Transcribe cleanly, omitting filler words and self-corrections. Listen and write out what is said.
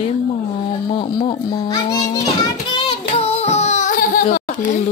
Mo, mo, mo, mo. 30.